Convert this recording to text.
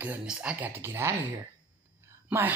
Goodness, I got to get out of here. My